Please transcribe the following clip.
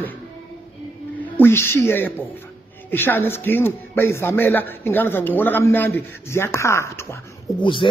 Uyishiye yebhova, ishaya nesiginci, bayizamela ingane zangcokola kamnandi, ziyaqhathwa ukuze.